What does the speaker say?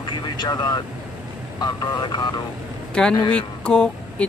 Give each other a brother cuddle. Can we cook?